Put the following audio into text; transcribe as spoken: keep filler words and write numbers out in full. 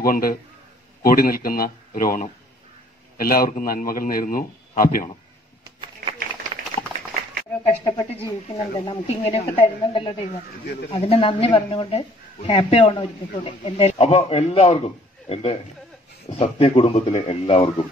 കൊണ്ട് കൂടി നിൽക്കുന്ന ഒരു ഓണം. എല്ലാവർക്കും നന്മകൾ നേരുന്നു. ഹാപ്പി ഓണം. ഓരോ കഷ്ടപ്പെട്ട് ജീവിക്കുന്നുണ്ട്, നമുക്ക് ഇങ്ങനെയൊക്കെ തരുന്നുണ്ടല്ലോ ദൈവം. അതിന് നന്ദി പറഞ്ഞുകൊണ്ട് ഹാപ്പി ഓണം ഒരിക്കൽ കൂടി. എന്റെ അപ്പൊ എല്ലാവർക്കും, എന്റെ സത്യ കുടുംബത്തിലെ എല്ലാവർക്കും.